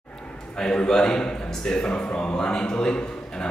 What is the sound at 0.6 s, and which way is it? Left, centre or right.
A man's voice, centre.